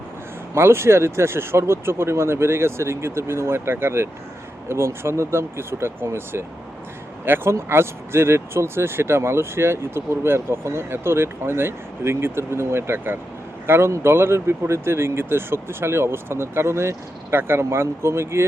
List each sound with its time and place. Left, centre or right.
0.5 s speech: right